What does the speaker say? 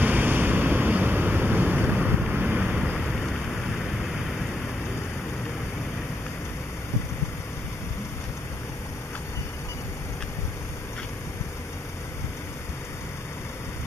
(no speech)